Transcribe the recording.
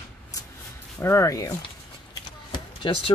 Where are you? Just to